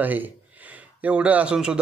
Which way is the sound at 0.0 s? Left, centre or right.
Right.